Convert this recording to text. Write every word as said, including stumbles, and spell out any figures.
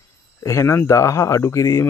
එහෙනම් දාහ අඩු කිරීම.